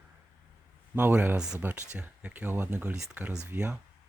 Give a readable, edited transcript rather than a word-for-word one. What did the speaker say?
Maurelas, zobaczcie, jakiego ładnego listka rozwija.